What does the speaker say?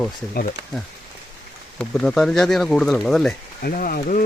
ഓ ശരി. അതെ. ബ്രഹ്മത്താനം ജാതിയാണ് കൂടുതലുള്ളതല്ലേ? അല്ല, അത്.